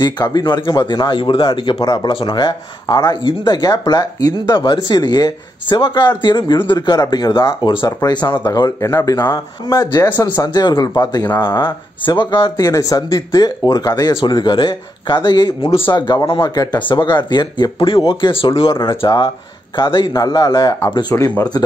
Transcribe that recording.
கவின் வரைக்கும் பார்த்தீங்கன்னா இவர் தான் அடிக்க போகிறார் அப்படிலாம் சொன்னாங்க. ஆனால் இந்த கேப்பில் இந்த வரிசையிலேயே சிவகார்த்திகேயனும் இருந்திருக்கார் அப்படிங்கிறது தான் ஒரு சர்ப்ரைஸான தகவல். என்ன அப்படின்னா, நம்ம ஜேசன் சஞ்சய் அவர்கள் பார்த்தீங்கன்னா சிவகார்த்திகேயனை சந்தித்து ஒரு கதையை சொல்லியிருக்காரு. கதையை முழுசாக கவனமாக கேட்ட சிவகார்த்திகேயன் எப்படியும் ஓகே சொல்லுவார் நினச்சா கதை நல்லா இல்லை அப்படின்னு சொல்லி மறுத்துட்டார்.